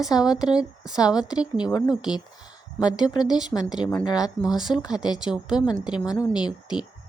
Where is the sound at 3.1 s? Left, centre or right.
Centre.